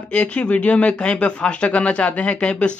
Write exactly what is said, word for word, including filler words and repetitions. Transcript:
एक ही वीडियो में कहीं पे फास्ट करना चाहते हैं, कहीं पे।